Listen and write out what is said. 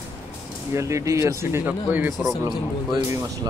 LED LCD का कोई भी प्रॉब्लम हो, कोई भी मसला।